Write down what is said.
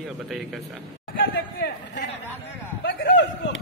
और बताइए कैसा है।